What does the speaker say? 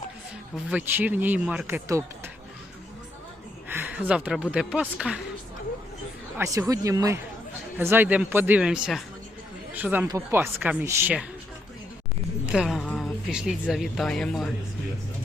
В вечірній маркетопт. Завтра буде Пасха, а сьогодні ми зайдемо, подивимося, що там по паскам іще. Так, пішліть, завітаємо.